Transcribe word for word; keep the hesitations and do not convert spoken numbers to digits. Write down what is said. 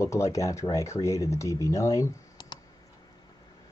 Look like after I created the D B nine.